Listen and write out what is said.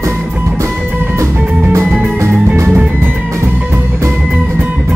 (no speech)